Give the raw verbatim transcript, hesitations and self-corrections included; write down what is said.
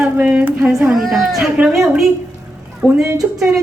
여러분 감사합니다. 자, 그러면 우리 오늘 축제를.